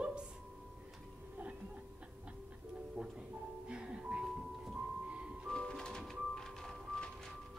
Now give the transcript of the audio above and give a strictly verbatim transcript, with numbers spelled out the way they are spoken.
Oops. Four twenty-nine.